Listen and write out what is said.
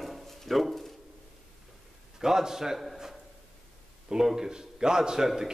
Nope. God sent the locust. God sent the